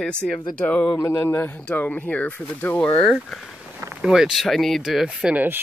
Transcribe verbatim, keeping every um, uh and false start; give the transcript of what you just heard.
You see of the dome, and then the dome here for the door, which I need to finish.